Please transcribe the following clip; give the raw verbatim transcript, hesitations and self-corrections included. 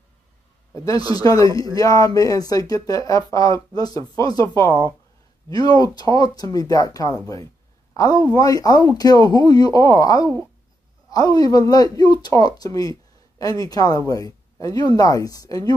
And then she's gonna yell at me and say, get the F out. Listen, first of all, you don't talk to me that kind of way. I don't like, I don't care who you are. I don't, I don't even let you talk to me any kind of way. And you're nice and you